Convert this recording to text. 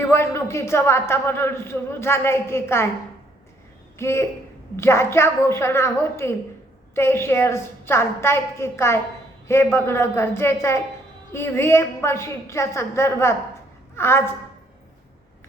निवडणुकीचं वातावरण सुरू झालं आहे की काय, की ज्याच्या घोषणा होतील ते शेअर्स चालतायत की काय, हे बघणं गरजेचं आहे. EVM मशीनच्या संदर्भात आज.